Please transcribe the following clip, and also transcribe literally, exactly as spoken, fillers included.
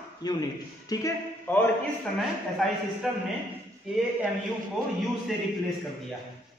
Unit, ठीक है। और इस समय एसआई सिस्टम ने A M U को यू से रिप्लेस कर दिया है।